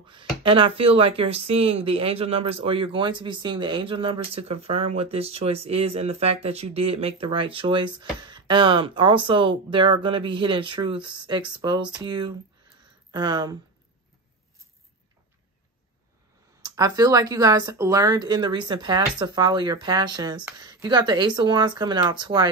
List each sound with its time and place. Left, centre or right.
0.0 s speech: centre
16.6 s speech: centre